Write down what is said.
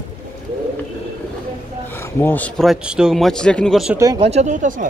Могу спрайт түстөгү Матиз экини көрсөтөйүн. Канча деп атасыңар?